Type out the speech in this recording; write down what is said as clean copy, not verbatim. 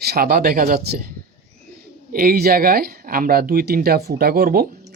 সাদা দেখা যাচ্ছে। এই জায়গায় আমরা 2-3টা ফুটা করব।